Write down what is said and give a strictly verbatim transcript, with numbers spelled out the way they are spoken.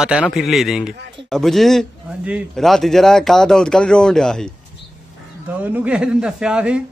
आता है ना, फिर ले देंगे। अबू जी। हाँ जी। रात जरा काला दाऊद कल रोन डिया सी। दाऊद नु किसे दिन दस्सिया सी।